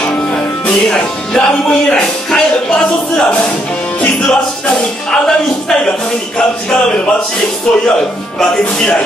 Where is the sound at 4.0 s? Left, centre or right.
Centre.